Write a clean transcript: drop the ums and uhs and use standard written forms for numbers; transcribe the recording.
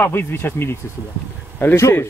Вызови сейчас милицию сюда. Алексей.